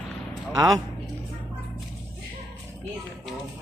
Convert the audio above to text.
เอา